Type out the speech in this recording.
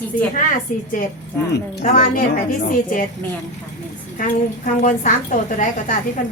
45 47 แต่ว่าเน้นไปที่ 47 แมนค่ะเน้น ข้างบนสามตัวตัวใดก็จ้าที่เพิ่น